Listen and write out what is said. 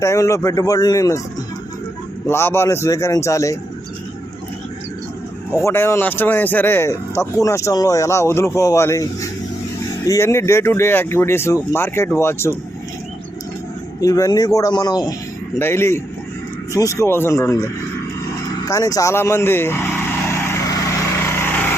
టైంలో పెట్టుబడుల్ని, లాభాలను స్వీకరించాలి, ఒక టైంలో నష్టమైనా సరే తక్కువ నష్టంలో ఎలా వదులుకోవాలి, ఇవన్నీ day to day activities, market watch, ఇవన్నీ కూడా మనం డైలీ చూసుకోవాల్సి ఉంటుంది. కానీ చాలామంది.